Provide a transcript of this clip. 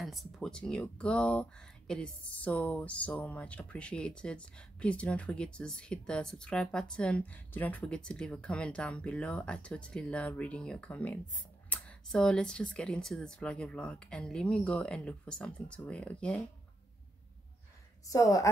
And supporting your girl. It is so, so much appreciated. Please do not forget to hit the subscribe button. Do not forget to leave a comment down below. I totally love reading your comments. So let's just get into this vloggy vlog and let me go and look for something to wear, okay? So